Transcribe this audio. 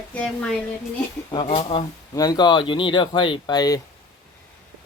แจงใหม่เลยทีนี้ เอางั้นก็อยู่นี่เด้อค่อยไป